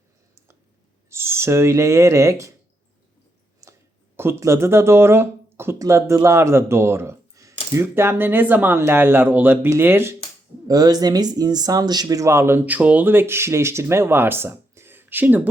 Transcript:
Söyleyerek kutladı da doğru, kutladılar da doğru. Yüklemde ne zaman lerler olabilir? Öznemiz insan dışı bir varlığın çoğulu ve kişileştirme varsa. Şimdi bu